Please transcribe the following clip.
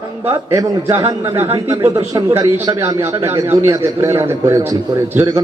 এবং জাহান্নামের ভীতি প্রদর্শনকারী হিসাবে আমি আপনাকে দুনিয়াতে প্রেরণ করেছি। জোরে।